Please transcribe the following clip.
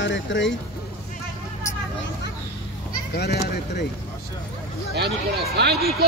Are 3? Care are 3? Hai, Nicolas, hai, Nicolas!